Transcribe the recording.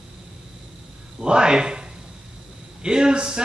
Life is